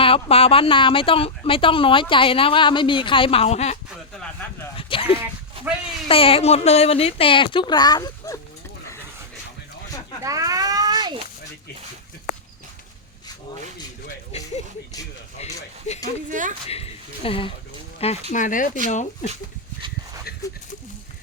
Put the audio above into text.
บ่าวบ้านนาไม่ต้องน้อยใจนะว่าไม่มีใครเหมาฮะ เปิดตลาดนัดเหรอ แตกหมดเลยวันนี้แตกทุกร้าน โอ้เราจะได้กินกับเขาไหมเนาะ ได้ ไม่ได้กินโอ้มีด้วย โอ้มีชื่อเขาด้วย เอาพี่เสือ อ่ะมาเด้อพี่น้อง